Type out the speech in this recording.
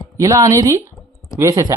ఇలా అనేది వేసేసా.